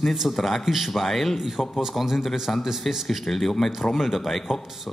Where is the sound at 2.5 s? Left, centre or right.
Left.